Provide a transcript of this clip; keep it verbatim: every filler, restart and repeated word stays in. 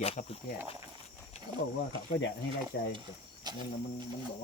ขียวครับไปแก้ เขาบอกว่าเขาก็อยากให้ได้ใจแต่นั่นนะมันมันบอก